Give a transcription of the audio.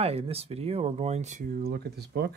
Hi, in this video we're going to look at this book.